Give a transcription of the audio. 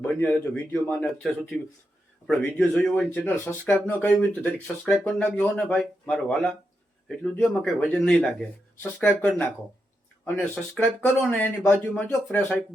બન્યા રહેજો વિડીયોમાં. અને અત્યાર સુધી આપણે વિડીયો જોયો હોય ને ચેનલ સબસ્ક્રાઈબ ન કર્યું હોય તો જરીક સબસ્ક્રાઈબ કરી નાખજો ને ભાઈ મારો વાલા. એટલું જો એમાં કંઈ વજન નહીં લાગે. સબસ્ક્રાઈબ કરી નાખો અને સબસ્ક્રાઈબ કરો ને એની બાજુમાં જો ફ્રેશ.